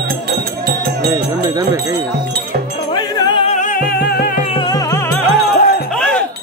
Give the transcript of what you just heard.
ஏய் தம்பி தம்பி கை.